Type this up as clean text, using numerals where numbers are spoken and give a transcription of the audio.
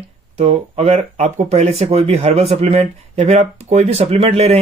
तो अगर आपको पहले से कोई भी हर्बल सप्लीमेंट या फिर आप कोई भी सप्लीमेंट ले रहे हैं।